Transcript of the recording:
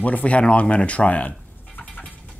What if we had an augmented triad?